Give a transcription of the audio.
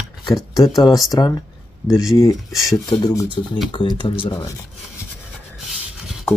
Ker teta stran drži še ta drugi copnik, ko je tam zraven. Ko.